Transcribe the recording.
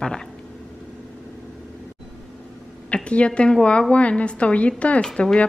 Aquí ya tengo agua en esta ollita. Voy a